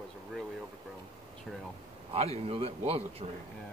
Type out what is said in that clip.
Was a really overgrown trail. I didn't even know that was a trail. Yeah.